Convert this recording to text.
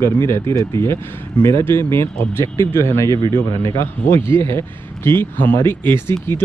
गर्मी रहती रहती है। मेरा जो ये मेन ऑब्जेक्टिव जो है ना ये वीडियो बनाने का, वो ये है कि हमारी एसी की जो